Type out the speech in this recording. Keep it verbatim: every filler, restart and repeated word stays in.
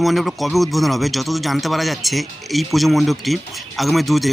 মণ্ডপটা কবে উদ্বোধন হবে? যতদূর জানতে পারা যাচ্ছে, এই পুজো মণ্ডপটি আগামী দুই তারিখ।